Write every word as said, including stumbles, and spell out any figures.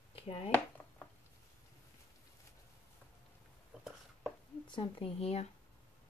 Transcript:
Okay. Something here.